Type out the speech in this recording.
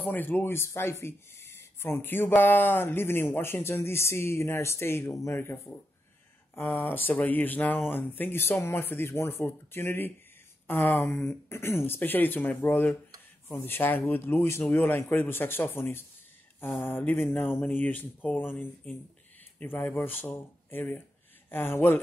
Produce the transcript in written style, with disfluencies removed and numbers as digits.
Saxophonist Luis Faifi from Cuba, living in Washington, D.C., United States of America for several years now. And thank you so much for this wonderful opportunity, especially to my brother from the childhood, Luis Nubiola, incredible saxophonist, living now many years in Poland, in the Warsaw area. Well,